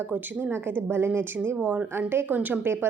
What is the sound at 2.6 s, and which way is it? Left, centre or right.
Speech, right.